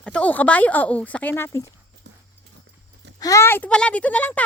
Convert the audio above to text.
Ito, oh, kabayo. Oh, sakyan natin. Ha, ito pala, dito na lang tayo.